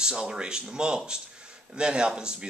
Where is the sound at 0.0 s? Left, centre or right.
Centre.